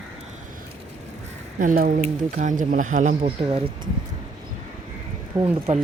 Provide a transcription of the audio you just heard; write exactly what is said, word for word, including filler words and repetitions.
நல்லா உளுந்து காஞ்ச மிளகாலாம் போட்டு வறுத்து பூண்டு பல்.